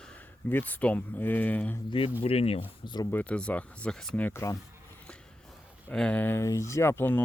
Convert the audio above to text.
Від стом, від бур'янів зробити захисний екран. Я планую.